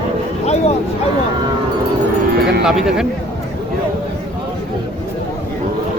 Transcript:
দেখেন লাভি দেখেন।